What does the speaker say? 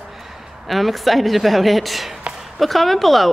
And I'm excited about it. But comment below.